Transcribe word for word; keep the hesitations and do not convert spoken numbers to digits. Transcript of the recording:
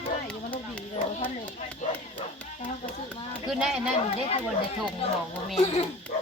อยู่มันลูกดีเลยท่านเลย แล้วก็ซื้อมา คือในอันนั้นได้คือวันในถุงบอกว่าแม่น.